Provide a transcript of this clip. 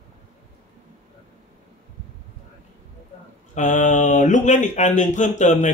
ลูกเล่นอีกอันหนึ่งเพิ่มเติมใน